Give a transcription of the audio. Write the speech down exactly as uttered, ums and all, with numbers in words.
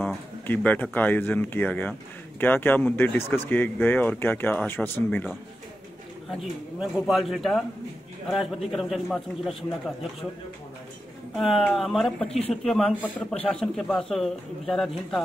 की बैठक का आयोजन किया गया। क्या क्या मुद्दे डिस्कस किए गए और क्या क्या आश्वासन मिला? हाँ जी, मैं गोपाल जल्टा, राजपत्रित कर्मचारी महासंघ जिला शिमला का अध्यक्ष हूँ। हमारा पच्चीस सूत्रीय मांग पत्र प्रशासन के पास विचाराधीन था।